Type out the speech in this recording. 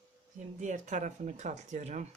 Şimdi diğer tarafını katlıyorum.